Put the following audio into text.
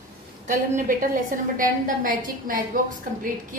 कल हमने बेटा lesson number 10 the magic match box complete किया।